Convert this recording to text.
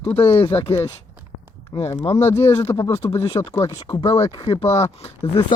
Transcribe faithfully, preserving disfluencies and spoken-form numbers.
Tutaj jest jakieś, nie wiem, mam nadzieję, że to po prostu będzie w środku jakiś kubełek chyba z.